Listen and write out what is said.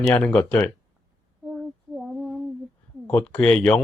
아니하는 것들, 곧 그의.